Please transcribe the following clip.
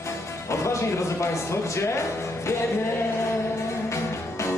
Odważniej, drodzy Państwo, gdzie? W niebie.